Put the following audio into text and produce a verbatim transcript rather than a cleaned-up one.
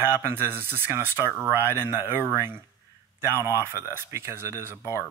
Happens is it's just gonna start riding the O-ring down off of this because it is a barb.